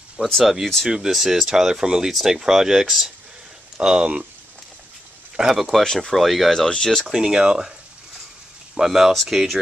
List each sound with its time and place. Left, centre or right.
0.2 s speech: right
5.3 s speech: centre
7.1 s speech: centre
8.7 s speech: centre